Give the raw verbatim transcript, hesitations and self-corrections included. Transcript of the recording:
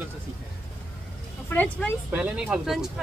French fries. पहले नहीं खाते थे।